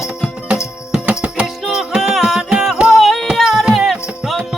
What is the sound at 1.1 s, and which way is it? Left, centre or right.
Music, right.